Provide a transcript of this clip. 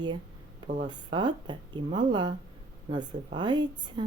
Полосата і мала. Називається.